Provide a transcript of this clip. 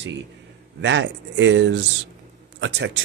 That is a